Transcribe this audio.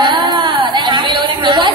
นะคะ อันนี้ไม่รู้นะคะ หรือว่า